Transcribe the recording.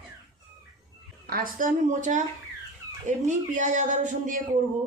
আজ তো আমি মোচা এমনি পেঁয়াজ আদা রসুন দিয়ে করব।